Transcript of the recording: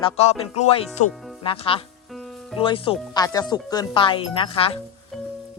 แล้วก็เป็นกล้วยสุกนะคะ กล้วยสุกอาจจะสุกเกินไปนะคะ